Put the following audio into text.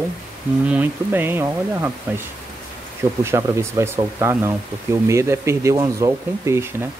Muito bem, olha, rapaz. Deixa eu puxar para ver se vai soltar, não. Porque o medo é perder o anzol com o peixe, né?